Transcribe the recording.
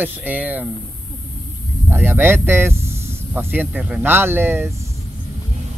Pues, la diabetes, pacientes renales.